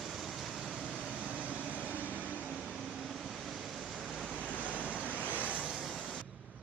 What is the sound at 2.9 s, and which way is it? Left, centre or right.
Vehicle, centre.